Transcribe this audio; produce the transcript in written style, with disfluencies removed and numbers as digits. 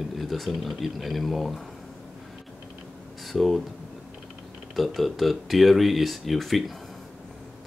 It doesn't eat anymore. So the theory is you feed.